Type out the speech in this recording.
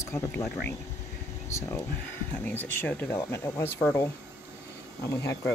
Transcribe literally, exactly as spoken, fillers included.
It's called a blood ring. So that means it showed development. It was fertile. Um, we had growth.